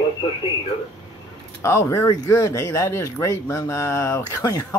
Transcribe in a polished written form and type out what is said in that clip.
15 of it. Oh, very good. Hey, that is great, man.